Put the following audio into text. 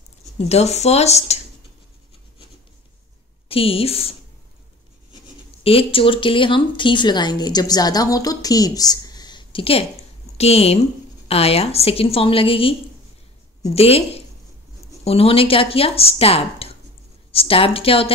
The first thief, एक चोर के लिए हम थीफ लगाएंगे, जब ज्यादा हो तो थीव्स, ठीक है। केम आया, सेकंड फॉर्म लगेगी। दे, उन्होंने क्या किया? स्टैब्ड। स्टैब्ड क्या होता है?